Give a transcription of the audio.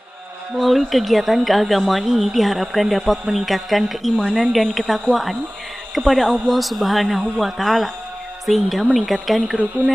Melalui kegiatan keagamaan ini diharapkan dapat meningkatkan keimanan dan ketakwaan kepada Allah Subhanahu wa Ta'ala, sehingga meningkatkan kerukunan.